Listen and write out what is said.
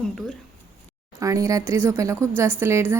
Tour. आणि रात्री झोपायला खूप जास्त लेट झालं.